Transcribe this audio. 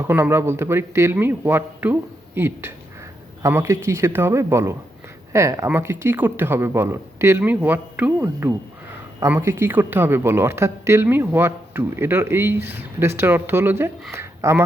তখন আমরা বলতে পারি, "Tell me what to eat." আমাকে কি খেতে হবে বলো। হ্যাঁ, আমাকে কি করতে হবে বলো। "Tell me what to do." আমাকে কি করতে হবে বলো। অর্থাৎ "Tell me what to", এটার এই ফ্রেজটার অর্থ হলো যে।